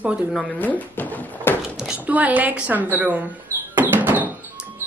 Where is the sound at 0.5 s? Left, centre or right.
Left.